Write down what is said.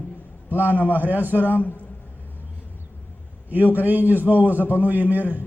Планам агресора, і Україні знову запанує мир.